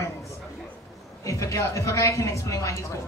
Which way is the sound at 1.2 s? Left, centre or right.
Left.